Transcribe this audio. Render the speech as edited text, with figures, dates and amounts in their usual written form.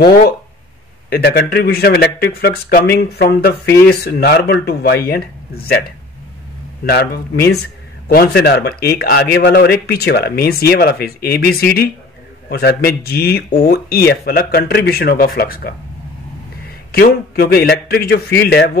वो the contribution of electric flux coming from the face normal to Y and Z। Normal means कौन से normal, एक आगे वाला और एक पीछे वाला, मींस ये वाला फेस ABCD और साथ में GOEF वाला कंट्रीब्यूशन होगा फ्लक्स का। क्यों? क्योंकि इलेक्ट्रिक जो फील्ड है वो